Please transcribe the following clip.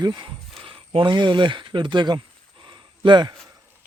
ഉണങ്ങിയതല്ലേ, എടുത്തേക്കാം അല്ലേ?